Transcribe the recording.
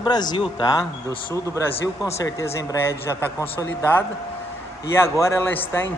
Brasil, tá? Do sul do Brasil, com certeza a Embraed já está consolidada e agora ela está em